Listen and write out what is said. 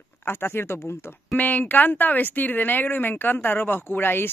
hasta cierto punto. Me encanta vestir de negro y me encanta ropa oscura. Y